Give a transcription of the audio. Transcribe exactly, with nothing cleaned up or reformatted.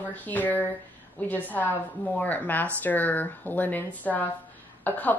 Over here, we just have more master linen stuff. A couple.